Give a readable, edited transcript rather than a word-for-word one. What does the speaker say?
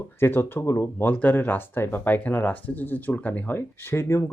যে তথ্যগুলো মলদ্বারের রাস্তায় বা পায়খানার রাস্তায় যদি চুলকানি হয় সেই নিয়ম।